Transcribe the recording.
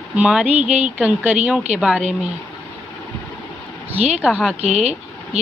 मारी गई कंकरियों के बारे में। ये कहा कि।